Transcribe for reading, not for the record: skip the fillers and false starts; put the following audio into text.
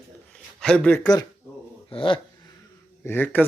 हाय breaker. हा, एकच.